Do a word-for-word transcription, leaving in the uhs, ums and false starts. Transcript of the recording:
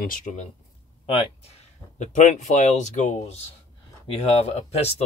Instrument. Right, the print files goes. We have a pistol.